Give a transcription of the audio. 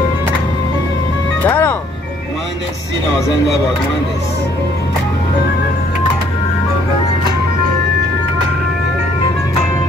چرا؟ مهندس سینا زنده باد مهندس.